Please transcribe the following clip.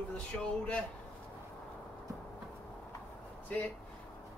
Over the shoulder. That's it.